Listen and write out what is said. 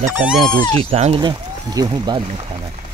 कर दें, रोटी टांग दें, गेहूँ बाद में खाना।